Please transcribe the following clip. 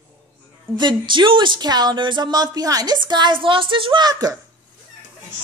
The Jewish calendar is a month behind. This guy's lost his rocker.